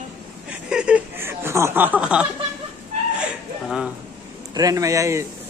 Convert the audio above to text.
हाँ, ट्रेन में यही।